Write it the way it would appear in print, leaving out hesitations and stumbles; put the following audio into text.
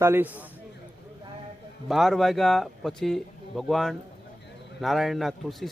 41 12 વાગ્યા પછી ભગવાન નારાયણના તુલસી.